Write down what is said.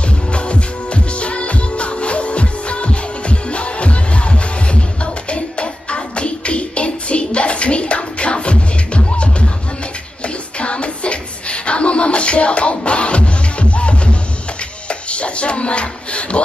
Michelle Obama, purse so heavy, get no C-O-N-F-I-D-E-N-T. That's me, I'm confident. Don't want your compliments, use common sense. I'm a Michelle Obama. Shut your mouth. Boy.